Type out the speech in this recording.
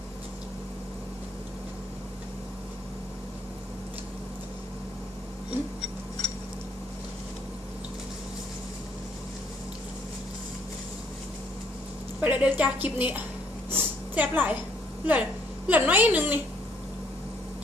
ไปแล้วเด้อจ้า คลิปนี้ แซ่บหลาย เหลือน้อยหนึ่งนี่